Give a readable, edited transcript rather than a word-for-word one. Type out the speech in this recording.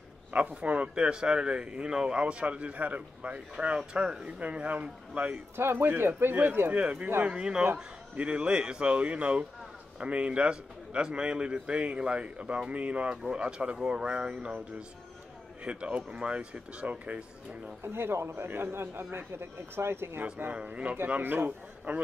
I performed up there Saturday. You know, I was trying to just have a like crowd turn. You feel me? Have them like turn with you, be with you. Yeah, be with me. You know, get it lit. So you know, I mean, that's mainly the thing like about me. You know, I try to go around. You know, just hit the open mics, hit the showcases. You know, and hit all of it, and make it exciting out there. Ma'am. You know, because I'm new. I'm